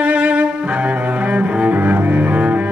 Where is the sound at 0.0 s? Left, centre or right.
Right.